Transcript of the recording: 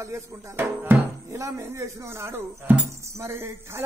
చేసుకుంటారు. ఇలా మేము చేసిన నాడు మరి.